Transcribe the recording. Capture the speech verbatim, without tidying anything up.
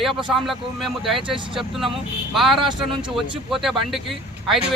అయ్యప్ప స్వాములకు మేము దయచేసి చెప్తున్నాము, మహారాష్ట్ర నుంచి వచ్చి పోతే బండికి ఐదు.